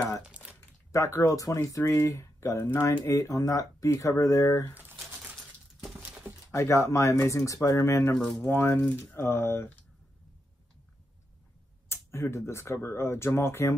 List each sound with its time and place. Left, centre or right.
0.3 s a sound: centre
0.9 s speech: left
6.5 s speech: left
8.1 s speech: centre
8.5 s speech: left
11.9 s speech: left